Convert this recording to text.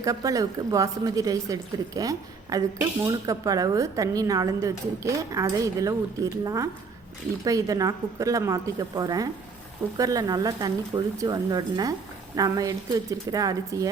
Cup அளவுக்கு basmati rice எடுத்திருக்கேன். அதுக்கு 3 கப் அளவு தண்ணி நான் அளந்து வச்சுருக்கேன். அதை இதில் ஊற்றிடலாம். இப்போ இதை நான் குக்கரில் மாற்றிக்க போகிறேன். குக்கரில் நல்லா தண்ணி கொதித்து வந்தோடனே நாம் எடுத்து வச்சுருக்கிற அரிசியை